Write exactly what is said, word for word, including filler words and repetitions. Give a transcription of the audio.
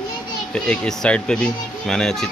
फिर एक इस साइड पे भी मैंने अच्छी।